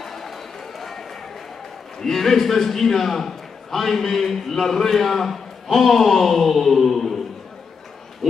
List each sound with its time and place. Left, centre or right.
0.0 s chatter: centre
0.7 s run: centre
2.0 s a man's voice: centre
8.2 s dog: centre